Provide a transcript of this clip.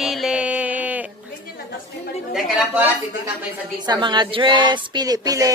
Pili. Teka lang po, titignan ko yung sa Sa mga dress, pili-pili.